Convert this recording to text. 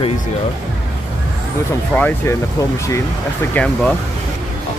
Crazy, huh? With some fries here in the claw machine. That's the Gamba.